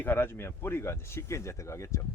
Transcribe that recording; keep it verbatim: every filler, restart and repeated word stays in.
갈아주면 뿌리가 이제 쉽게 이제 들어가겠죠.